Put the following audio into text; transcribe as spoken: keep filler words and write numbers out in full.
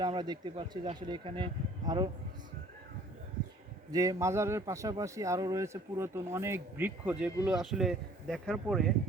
আমরা দেখতে পাচ্ছি যে আসলে এখানে আরও যে মাজারের পাশাপাশি আরও রয়েছে পুরাতন অনেক বৃক্ষ, যেগুলো আসলে দেখার পরে।